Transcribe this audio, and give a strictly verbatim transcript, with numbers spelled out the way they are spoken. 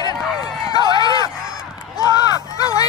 Go, Aiden! Go, Aiden!